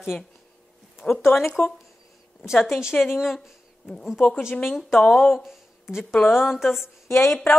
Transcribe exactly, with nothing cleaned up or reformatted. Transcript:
Aqui. O tônico já tem cheirinho um pouco de mentol, de plantas. E aí, pra